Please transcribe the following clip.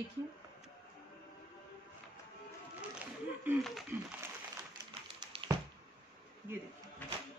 देखिए, ये देखिए।